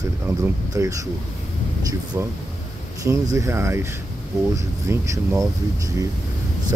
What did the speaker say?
Anda um trecho de van, R$ 15, hoje 29 de